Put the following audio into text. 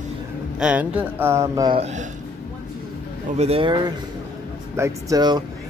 And over there, like so.